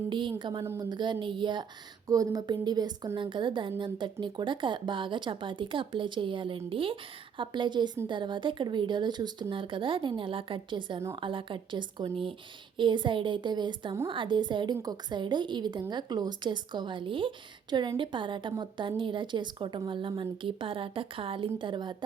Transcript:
ఇంకా మనం ముందుగా నెయ్యి, గోధుమ పిండి వేసుకున్నాం కదా, దాన్ని అంతటిని కూడా బాగా చపాతీకి అప్లై చేయాలండి. అప్లై చేసిన తర్వాత ఇక్కడ వీడియోలో చూస్తున్నారు కదా, నేను ఎలా కట్ చేశానో అలా కట్ చేసుకొని ఏ సైడ్ అయితే వేస్తామో అదే సైడ్ ఇంకొక సైడ్ ఈ విధంగా క్లోజ్ చేసుకోవాలి. చూడండి, పరాటా మొత్తాన్ని ఇలా చేసుకోవటం వల్ల మనకి పరాటా కాలిన తర్వాత.